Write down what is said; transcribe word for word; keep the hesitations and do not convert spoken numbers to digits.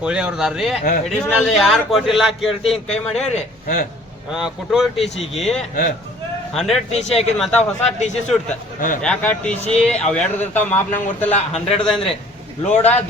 ಕೋಳಿ ಅವ್ರದಾರ್ರಿ. ಅಡಿಷನಲ್ ಯಾರು ಕೊಟ್ಟಿಲ್ಲ ಕೇಳ್ತಿ, ಹಿಂಗ್ ಕೈ ಮಾಡ್ಯಾರಿ. ಕುಟ್ರೋಲ್ ಟಿ ಸಿಗಿ hundred T C ಹಾಕಿದ್ ಮತ್ತ ಹೊಸ ಟಿ ಸಿ ಸುಡ್ತ. ಯಾಕ ಟಿ ಸಿ ಅವ್ ಎರಡ್ರದ್ ಇರ್ತಾವ, ಮಾಪ್ ನಂಗೆ ಗೊತ್ತಿಲ್ಲ. ಹಂಡ್ರೆಡ್ ಅಂದ್ರೆ ಲೋಡ.